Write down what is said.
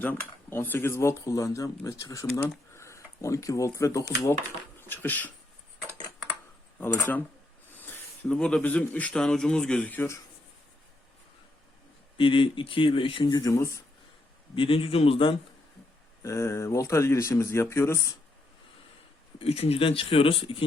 18 volt kullanacağım ve çıkışımdan 12 volt ve 9 volt çıkış alacağım. Şimdi burada bizim 3 tane ucumuz gözüküyor. 1, 2 ve 3. ucumuz. Birinci ucumuzdan voltaj girişimizi yapıyoruz. Üçüncüden çıkıyoruz. İkinci